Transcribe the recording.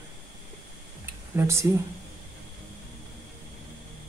Let's see.